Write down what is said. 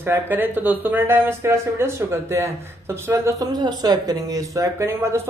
Subscribe करें। तो दोस्तों बिना टाइम इसके वीडियो शुरू करते हैं। सबसे पहले दोस्तों हम स्वाइप करेंगे। स्वाइप करने के बाद दोस्तों।